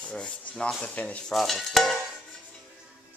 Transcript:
It's not the finished product yet.